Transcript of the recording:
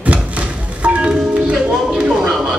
Say, well, what you doing around my